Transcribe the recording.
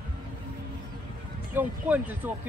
用棍子做。